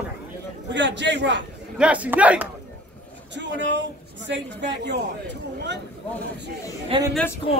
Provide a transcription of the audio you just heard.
We got J-Rock. Nasty Nate. 2-0, Satan's Backyard. 2-1. And in this corner,